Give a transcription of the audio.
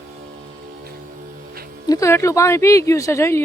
મિત્રો, એટલું પાણી પી ગયું છે, જોઈ લ્યો.